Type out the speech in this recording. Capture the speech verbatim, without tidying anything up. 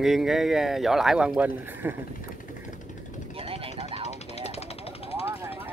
Nghiêng cái vỏ lãi qua bên.